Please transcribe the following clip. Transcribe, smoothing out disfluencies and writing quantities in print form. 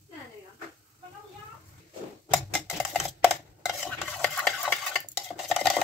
نه، نه.